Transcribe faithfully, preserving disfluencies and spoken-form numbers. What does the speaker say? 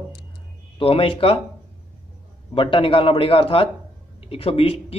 तो हमें इसका बट्टा निकालना पड़ेगा, अर्थात एक सौ बीस की।